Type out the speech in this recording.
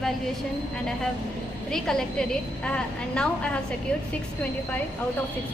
Evaluation and I have recollected it, and now I have secured 625 out of 6.